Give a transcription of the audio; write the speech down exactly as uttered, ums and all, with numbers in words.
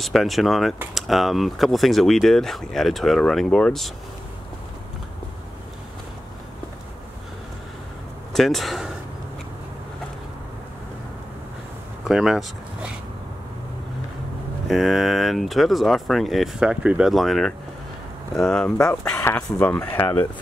Suspension on it. Um, a couple of things that we did, we added Toyota running boards, tint, clear mask, and Toyota's offering a factory bed liner. Um, about half of them have it.